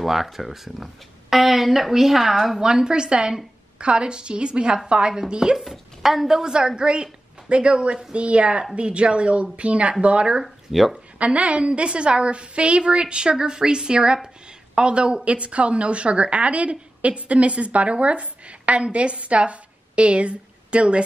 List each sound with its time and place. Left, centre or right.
0.0 s a woman's voice: centre
2.6 s a woman's voice: centre
5.6 s a woman's voice: centre; by 10.4 s right
10.4 s speech: centre
11.1 s a woman's voice: right